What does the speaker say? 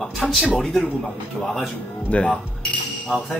막 참치 머리 들고 막 이렇게 와가지고 네. 막 사장님.